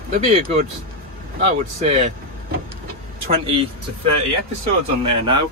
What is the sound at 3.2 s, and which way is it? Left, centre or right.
Speech, centre.